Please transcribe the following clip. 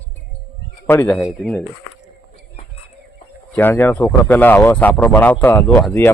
પડી જાય નહીં. જ્યાં જ્યાં છોકરા પહેલાં આવો સાપરો બનાવતા, જો હજી.